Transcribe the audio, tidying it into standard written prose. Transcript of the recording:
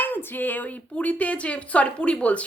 যে ওই পুরীতে যে, সরি পুরী বলছি।